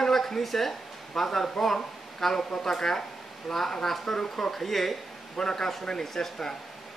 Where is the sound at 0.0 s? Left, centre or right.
Centre.